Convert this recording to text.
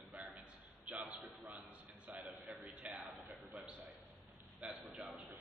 Environments, JavaScript runs inside of every tab of every website. That's where JavaScript